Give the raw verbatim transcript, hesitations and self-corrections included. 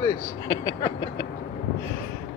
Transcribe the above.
This.